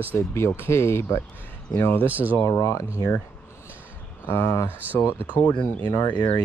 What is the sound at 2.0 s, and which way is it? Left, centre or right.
Speech, right.